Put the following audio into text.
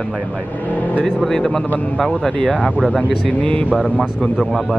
Dan lain-lain. Jadi seperti teman-teman tahu tadi ya, aku datang ke sini bareng Mas Gondrong Laba.